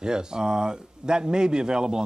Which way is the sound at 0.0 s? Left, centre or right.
Right.